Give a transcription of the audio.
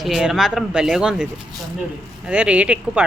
చీర మాత్రం భలేగా ఉంది ఇది. చందేరి. అదే రేట్ ఎక్కువ.